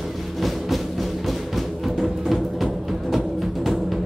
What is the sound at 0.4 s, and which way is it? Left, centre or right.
Music, centre.